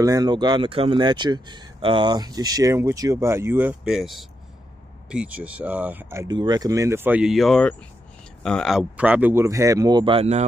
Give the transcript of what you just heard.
Orlando Gardener coming at you, just sharing with you about UFBest peaches. I do recommend it for your yard. I probably would have had more by now,